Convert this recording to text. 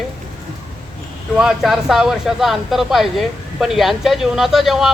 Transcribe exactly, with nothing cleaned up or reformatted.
किंवा चार सहा वर्षाचा अंतर पाहिजे, पण यांच्या जीवनाचा जेव्हा.